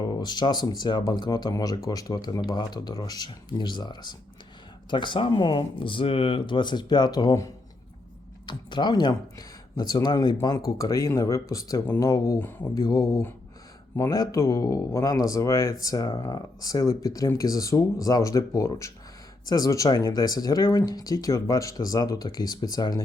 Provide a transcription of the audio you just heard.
З часом ця банкнота може коштувати набагато дорожче, ніж зараз. Так само з 25 травня Національний банк України випустив нову обігову монету. Вона називається "Сили підтримки ЗСУ завжди поруч". Це звичайні 10 гривень, тільки от бачите, ззаду такий спеціальний.